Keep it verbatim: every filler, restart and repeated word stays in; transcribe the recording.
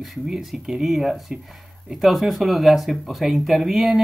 Si, si quería, si Estados Unidos solo le hace, o sea, interviene.